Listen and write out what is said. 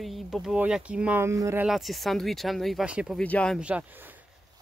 Bo było, jaki mam relację z sandwichem, no i właśnie powiedziałem, że